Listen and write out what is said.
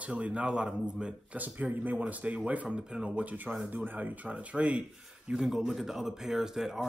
Not a lot of movement. That's a pair you may want to stay away from depending on what you're trying to do and how you're trying to trade. You can go look at the other pairs that are